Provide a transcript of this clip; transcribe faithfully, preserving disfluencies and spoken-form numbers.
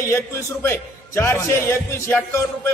एकवीस रुपये, चारशे एकवीस, एक्कावन्न रुपये.